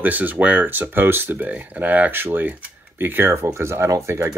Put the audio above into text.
This is where it's supposed to be. And I actually be careful because I don't think I